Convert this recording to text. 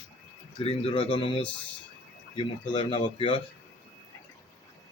Green Dragon'umuz yumurtalarına bakıyor.